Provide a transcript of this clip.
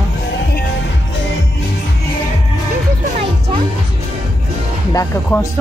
Putem să stăm aici? Dacă consum.